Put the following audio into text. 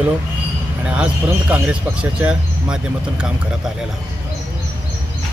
आणि आजपर्यंत काँग्रेस पक्षाच्या माध्यमातून काम करत आलेला आहोत.